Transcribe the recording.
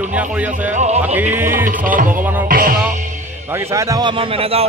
ধুনীয়া কৰি আছে। বাকী চব ভগৱানৰ ওপৰত আৰু। বাকী চাই থাকক আমাৰ মেনেজাৰ।